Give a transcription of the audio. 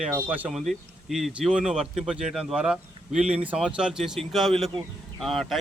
అవకాశం ఉంది. ఈ జీవోను వర్తింపజేయడం ద్వారా వీళ్ళు ఇన్ని సంవత్సరాలు చేసి ఇంకా వీళ్ళకు టైం.